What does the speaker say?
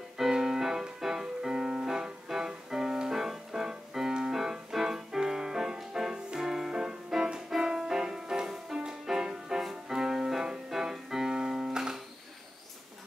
(no speech)